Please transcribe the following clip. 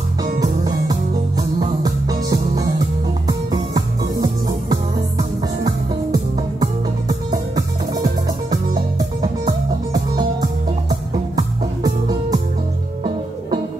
Dura, emocional.